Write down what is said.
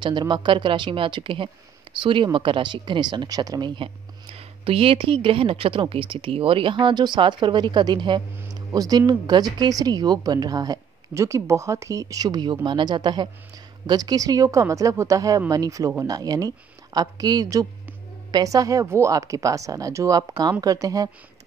चंद्रमा कर्क राशि में आ चुके हैं, सूर्य मकर राशि गणेश नक्षत्र में ही है। तो ये थी ग्रह नक्षत्रों की स्थिति। और यहाँ जो 7 फरवरी का दिन है उस दिन गजकेसरी योग बन रहा है, जो कि बहुत ही शुभ योग माना जाता है। गजकेसरी योग का मतलब होता है मनी फ्लो होना, यानी आपकी जो पैसा है वो आपके पास आना, जो आप काम करते हैं।